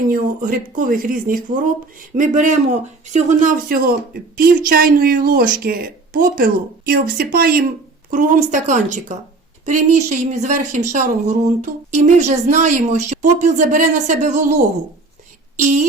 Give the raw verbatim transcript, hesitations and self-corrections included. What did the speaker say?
Грибкових різних хвороб ми беремо всього-навсього пів чайної ложки попелу і обсипаємо кругом стаканчика. Перемішуємо з верхнім шаром ґрунту, і ми вже знаємо, що попіл забере на себе вологу. І